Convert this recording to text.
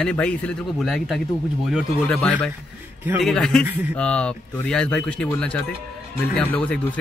मैंने भाई इसलिए तेरे को बुलाया कि ताकि तू कुछ बोले और तू बोल रहा है बाय बाय। ठीक है गाइस, तो रियाज भाई कुछ नहीं बोलना चाहते। मिलते हैं आप लोगों से एक दूसरे।